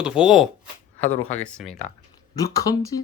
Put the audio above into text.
도 보고 하도록 하겠습니다. 루컴즈?